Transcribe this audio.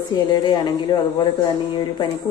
ഇലയുടെ ആണെങ്കിലും അതുപോലെ തന്നെ ഈ ഒരു.